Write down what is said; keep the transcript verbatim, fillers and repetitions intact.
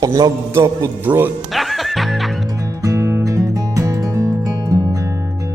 Pangagda pud, bro.